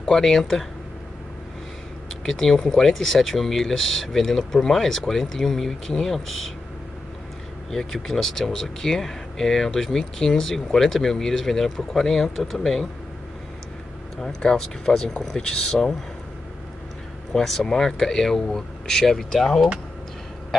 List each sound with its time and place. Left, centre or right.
0.1 s speech: centre
2.2 s speech: centre
7.7 s speech: centre
14.1 s speech: centre
17.3 s speech: left
17.6 s speech: centre